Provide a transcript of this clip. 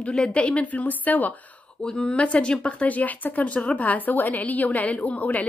لله دائما في المستوى، وما تنجي ن partager ها حتى كنجربها سواء عليا ولا على الام او على.